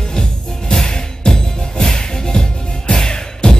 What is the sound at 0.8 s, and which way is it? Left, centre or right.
Music, left.